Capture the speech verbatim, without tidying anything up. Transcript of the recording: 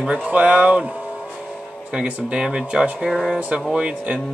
McLeod is going to get some damage. Josh Harris avoids, and